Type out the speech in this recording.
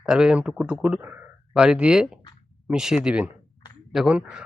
তারপরে এরকম টুকুর টুকুর বাড়ি দিয়ে মিশিয়ে দিবেন। দেখুন।